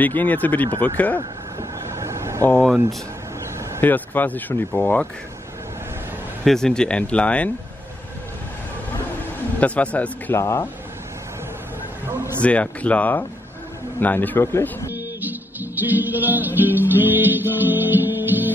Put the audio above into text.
Wir gehen jetzt über die Brücke und hier ist quasi schon die Burg. Hier sind die Entlein. Das Wasser ist klar. Sehr klar. Nein, nicht wirklich.